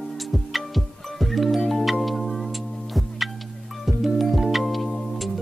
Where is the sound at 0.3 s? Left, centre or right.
Centre.